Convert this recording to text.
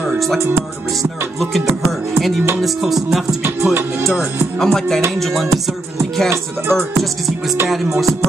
Like a murderous nerd looking to hurt anyone that's close enough to be put in the dirt. I'm like that angel undeservingly cast to the earth just cause he was bad and more.